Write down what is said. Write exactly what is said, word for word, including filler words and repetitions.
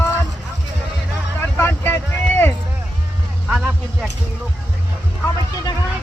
อน จอดก่อนแจกฟรี อาน้ำกินแจกฟรีลูก เอาไปกินนะคะ